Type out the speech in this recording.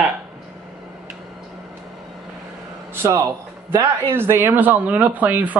So that is the Amazon Luna playing from.